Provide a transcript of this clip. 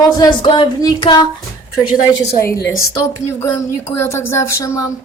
Chodzę z gołębnika. Przeczytajcie sobie, ile stopni w gołębniku, ja tak zawsze mam.